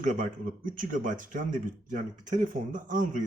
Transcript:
GB olup 3 GB RAM'de bir telefonda Android.